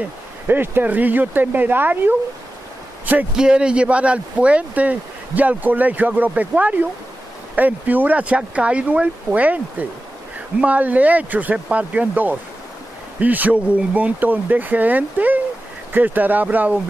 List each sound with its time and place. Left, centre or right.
0.0 s speech: right
3.3 s speech: centre